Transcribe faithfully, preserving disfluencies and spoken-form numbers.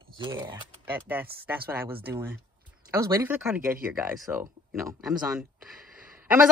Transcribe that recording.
Yeah, that, that's, that's what I was doing. I was waiting for the car to get here, guys. So, you know, Amazon, Amazon.